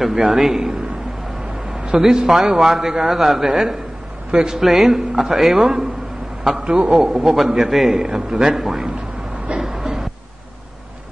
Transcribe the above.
So these five Vartikas are there to explain atha evam up to upapadyate, up to that point.